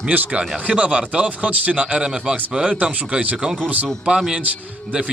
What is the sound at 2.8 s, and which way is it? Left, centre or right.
Speech, right.